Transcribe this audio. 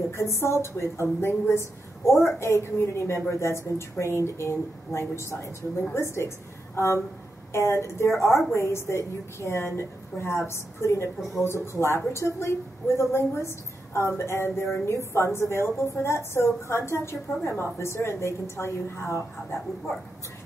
Consult with a linguist or a community member that's been trained in language science or linguistics. And there are ways that you can perhaps put in a proposal collaboratively with a linguist, and there are new funds available for that. So contact your program officer and they can tell you how that would work.